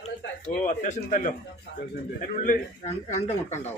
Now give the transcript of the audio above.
ഓ, അത്യാവശ്യം ഉണ്ടല്ലോ അതിനുള്ളിൽ. രണ്ട് മുട്ട ഉണ്ടാവും.